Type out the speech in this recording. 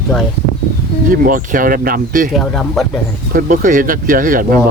จ่อย ยิ้มออกแขวดำๆติ แขวดำเบิดเลย เพิ่นบ่เคยเห็นจักเที่ยคือกันแม่นบ่